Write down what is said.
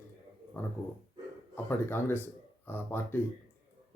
మనకు అప్పటి కాంగ్రెస్ పార్టీ.